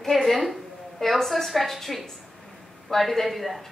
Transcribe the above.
Okay, then they also scratch trees. Why do they do that?